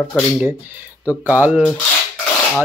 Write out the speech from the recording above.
करेंगे। तो कल।